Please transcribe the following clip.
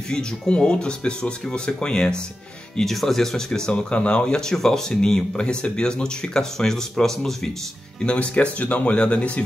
Vídeo com outras pessoas que você conhece e de fazer a sua inscrição no canal e ativar o sininho para receber as notificações dos próximos vídeos. E não esquece de dar uma olhada nesse